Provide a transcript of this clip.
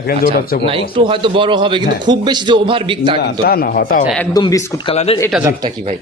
না, একটু হয়তো বড় হবে, কিন্তু খুব বেশি যে ওভার বিগ তা কিন্তু তা না হয়, তাও একদম বিস্কুট কালারের। এটা জাতটা কি ভাই?